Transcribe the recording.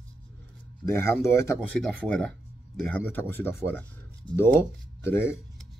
Dejando esta cosita afuera. Dejando esta cosita afuera. 2, 3,